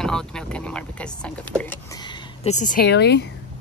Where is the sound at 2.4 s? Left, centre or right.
Left.